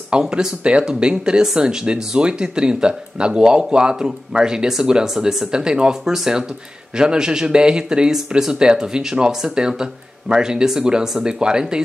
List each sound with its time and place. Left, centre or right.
0.2 s a man's voice: centre